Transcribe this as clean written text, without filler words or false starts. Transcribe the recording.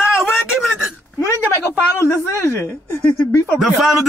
No, man, give me the. We need to make a final decision. Be for real. The final.